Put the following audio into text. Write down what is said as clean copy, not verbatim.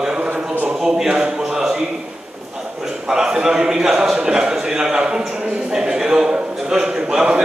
Tenemos que hacer fotocopias, cosas así, pues para hacerlas yo en mi casa se me gasta enseguida el cartucho y me quedo. Entonces, que podamos.